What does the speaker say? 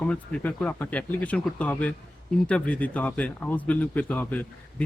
Documents prepare করে আপনাকে application করতে হবে, ইন্টারভিউ দিতে হবে, হাউস বিল্ডিং পেতে হবে।